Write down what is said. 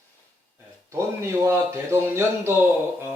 돈니와 대동연도.